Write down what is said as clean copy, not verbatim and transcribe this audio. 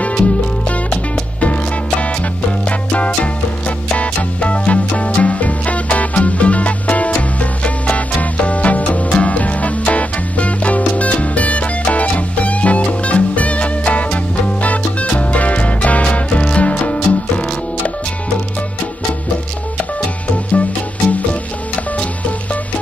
(no speech)